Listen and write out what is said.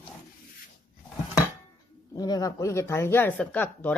이래갖고 이게 달걀 섞어.